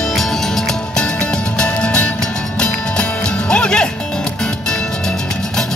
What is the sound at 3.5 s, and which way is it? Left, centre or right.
Music, centre.